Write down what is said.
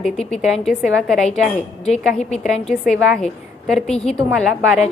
ती पितरांची सेवा करायची आहे. जे काही पितरांची सेवा आहे तर तीही तुम्हाला 12च्या.